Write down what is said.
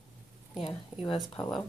Yeah, US Polo.